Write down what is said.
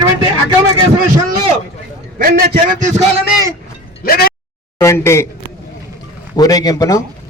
అక్రమ కేసుల విషయంలో వెంటనే చర్య తీసుకోవాలని లేదా ఊరేగింపును.